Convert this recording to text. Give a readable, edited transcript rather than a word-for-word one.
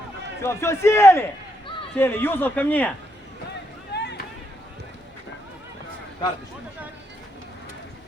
Все, все, сели! Сели, Юзов, ко мне! Карточку.